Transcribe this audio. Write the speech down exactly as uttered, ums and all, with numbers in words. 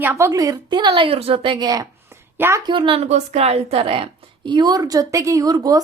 ಯಾವಾಗ್ಲೂ ಇರ್ತೀನಲ್ಲ ಇವ್ರ ಜೊತೆಗೆ, ಯಾಕೆ ಇವ್ರು ನನಗೋಸ್ಕರ ಅಳ್ತಾರೆ? ಇವ್ರ ಜೊತೆಗೆ ಇವ್ರಿಗೋಸ್ಕರ.